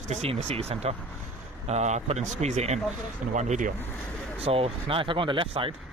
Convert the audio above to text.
To see in the city center. I couldn't squeeze it in one video. So now if I go on the left side,